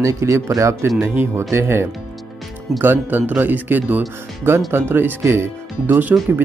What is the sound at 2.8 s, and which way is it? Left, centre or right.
Speech, right.